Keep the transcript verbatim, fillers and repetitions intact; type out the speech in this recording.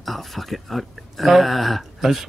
Oh, fuck it. I, uh, Oh,